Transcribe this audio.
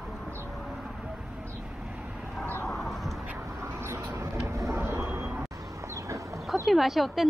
커피 맛이 어땠나요?